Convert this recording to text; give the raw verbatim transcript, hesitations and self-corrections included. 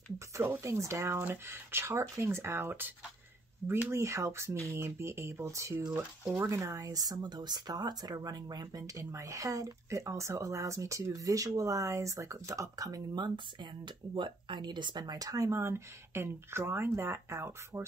Throw things down, chart things out, really helps me be able to organize some of those thoughts that are running rampant in my head. It also allows me to visualize like the upcoming months and what I need to spend my time on, and drawing that out for